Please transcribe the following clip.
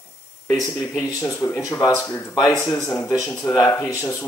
Basically patients with intravascular devices. In addition to that, patients